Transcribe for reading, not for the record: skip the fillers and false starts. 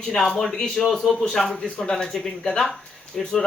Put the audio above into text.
ఇచ్చిన అమౌంట్కి soap shampoo తీసుకుంటానని చెప్పింది కదా. ఇటు.